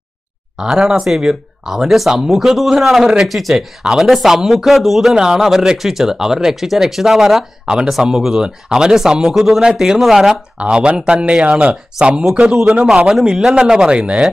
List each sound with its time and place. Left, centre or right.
0.6 s speech: centre
10.6 s speech: centre